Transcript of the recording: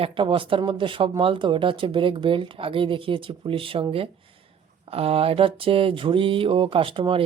একটা বস্তার মধ্যে সব মাল তো। এটা হচ্ছে ব্রেক বেল্ট, আগেই দেখিয়েছি পুলিশ সঙ্গে। এটা হচ্ছে ঝুড়ি ও কাস্টমার।